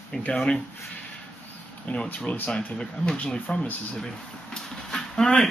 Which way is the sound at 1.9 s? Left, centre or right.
Left.